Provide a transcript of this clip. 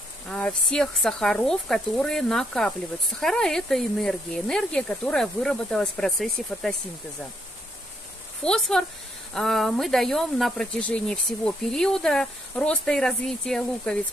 всех сахаров, которые накапливаются. Сахара – это энергия, энергия, которая выработалась в процессе фотосинтеза. Фосфор мы даем на протяжении всего периода роста и развития луковиц.